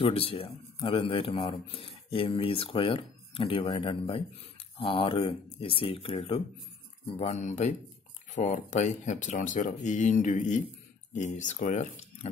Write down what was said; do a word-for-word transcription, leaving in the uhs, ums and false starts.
ചെയ്യാം. അപ്പോൾ എന്തായിട്ട് മാറും? M V square divided by R is equal to one by four pi epsilon zero E into E E square.